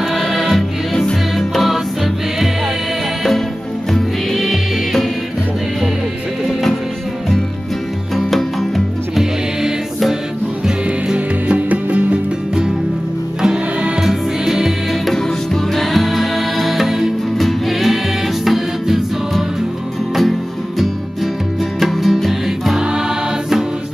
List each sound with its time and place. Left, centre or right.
0.0 s music: centre
3.9 s music: centre
8.2 s music: centre
11.1 s music: right
13.4 s music: centre
15.1 s music: centre
22.8 s choir: centre